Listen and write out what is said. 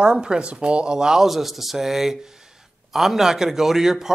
Harm principle allows us to say, I'm not going to go to your